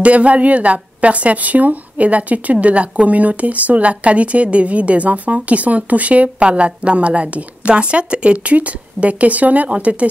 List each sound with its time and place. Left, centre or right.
0.0 s a woman's voice: right